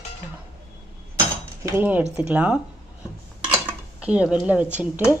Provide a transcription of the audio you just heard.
இதையும் எடுத்துக்கலாம். கீழே வெளில வச்சுட்டு.